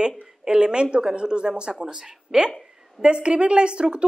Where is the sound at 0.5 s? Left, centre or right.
Right.